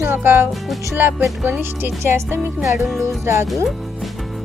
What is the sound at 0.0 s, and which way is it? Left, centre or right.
Speech, right.